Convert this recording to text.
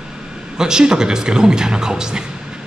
え、椎茸ですけどみたいな顔して。